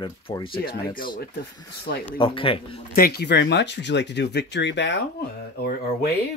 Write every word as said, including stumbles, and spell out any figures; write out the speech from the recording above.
Yeah, forty-six minutes. I go with the slightly Okay. more than what Thank you very much. Would you like to do a victory bow uh, or, or wave?